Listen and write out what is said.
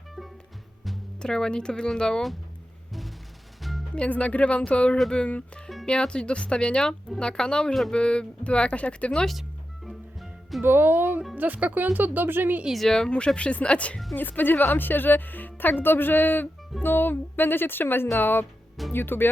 Trochę ładniej to wyglądało. Więc nagrywam to, żebym miała coś do wstawienia na kanał, żeby była jakaś aktywność. Bo zaskakująco dobrze mi idzie, muszę przyznać. Nie spodziewałam się, że tak dobrze, no, będę się trzymać na YouTubie.